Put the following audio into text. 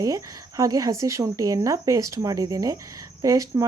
ಹಾಗೆ ಹಸಿ ಶುಂಠಿಯನ್ನು ಪೇಸ್ಟ್ ಮಾಡಿದ್ದೀನಿ. ಪೇಸ್ಟ್.